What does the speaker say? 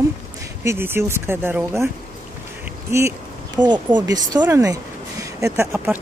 Видите, узкая дорога. И по обе стороны это апартаменты.